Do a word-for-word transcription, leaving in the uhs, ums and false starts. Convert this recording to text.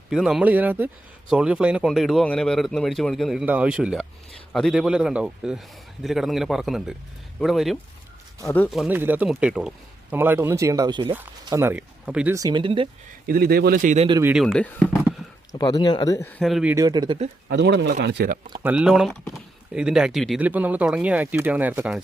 ഇത് നമ്മൾ ഇതിനകത്ത് സോൾജർ ഫ്ലൈനെ കൊണ്ട് ഇടുവോ അങ്ങനെ വേറെ അടുത്ത് മേടിച്ച് മേടിക്കുന്ന ഇടേണ്ട ആവശ്യമില്ല. അത് ഇതേപോലെ കണ്ടാവും, ഇതിൽ കിടന്നിങ്ങനെ പറക്കുന്നുണ്ട്. ഇവിടെ വരും, അത് വന്ന് ഇതിനകത്ത് മുട്ടയിട്ടോളും. നമ്മളായിട്ടൊന്നും ചെയ്യേണ്ട ആവശ്യമില്ല, എന്നറിയും. അപ്പോൾ ഇത് സിമെൻറ്റിന്റെ ഇതിൽ ഇതേപോലെ ചെയ്തതിന്റെ ഒരു വീഡിയോ ഉണ്ട്. അപ്പോൾ അത് ഞാൻ അത് ഞാനൊരു വീഡിയോ ആയിട്ട് എടുത്തിട്ട് അതും കൂടെ നിങ്ങളെ കാണിച്ചു തരാം. നല്ലോണം ഇതിന്റെ ആക്ടിവിറ്റി, ഇതിലിപ്പോൾ നമ്മൾ തുടങ്ങിയ ആക്ടിവിറ്റിയാണ് നേരത്തെ കാണിച്ചത്.